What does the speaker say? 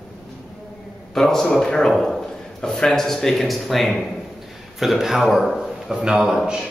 But also a parable of Francis Bacon's claim for the power of knowledge.